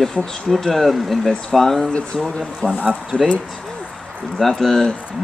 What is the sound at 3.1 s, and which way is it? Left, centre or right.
Speech, left.